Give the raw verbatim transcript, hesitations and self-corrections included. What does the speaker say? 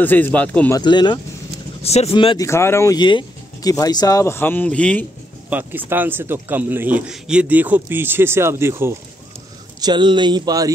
से इस बात को मत लेना, सिर्फ मैं दिखा रहा हूँ ये कि भाई साहब हम भी पाकिस्तान से तो कम नहीं है। ये देखो पीछे से आप देखो, चल नहीं पा रही।